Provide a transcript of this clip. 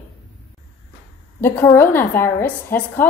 The coronavirus has caused